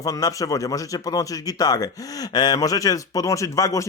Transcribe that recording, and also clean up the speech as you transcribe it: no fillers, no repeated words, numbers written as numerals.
Na przewodzie, możecie podłączyć gitarę, możecie podłączyć dwa głośniki.